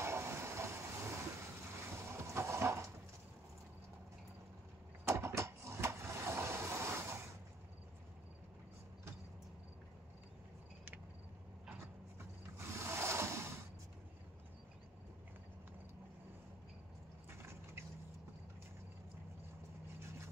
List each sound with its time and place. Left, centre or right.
0.0 s train: right
5.0 s vehicle: right
12.5 s rub: right